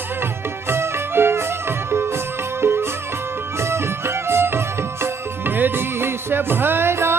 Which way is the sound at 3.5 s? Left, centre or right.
Right.